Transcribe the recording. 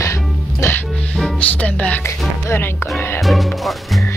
Stand back. That ain't gonna happen, partner.